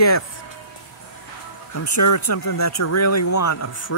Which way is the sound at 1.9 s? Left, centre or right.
Left.